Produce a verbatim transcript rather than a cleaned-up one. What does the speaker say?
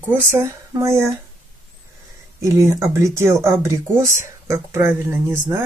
Коса моя. Или облетел абрикос, как правильно, не знаю.